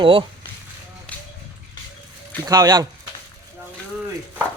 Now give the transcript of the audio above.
โอ้ กินข้าวยัง ยังเลย